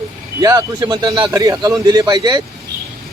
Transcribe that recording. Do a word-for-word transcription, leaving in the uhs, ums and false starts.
या कृषी मंत्र्यांना घरी हकलून दिले पाहिजे.